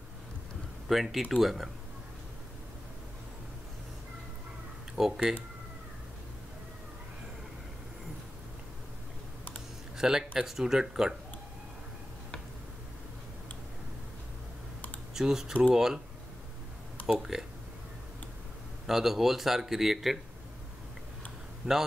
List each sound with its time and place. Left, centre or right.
0.8 s speech: centre
4.9 s speech: centre
9.9 s speech: centre
15.1 s speech: centre
17.0 s speech: centre
18.9 s speech: centre
21.6 s a man's voice: centre